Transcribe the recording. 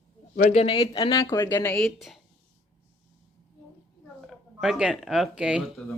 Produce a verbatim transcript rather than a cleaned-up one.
We're gonna eat, anak. We're gonna eat. We're gonna, okay. Go to the